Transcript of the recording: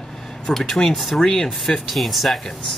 for between 3 and 15 seconds.